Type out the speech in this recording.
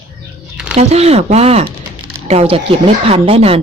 แล้วถ้าหากว่า เราจะเก็บเมล็ดพันธุ์ได้นาน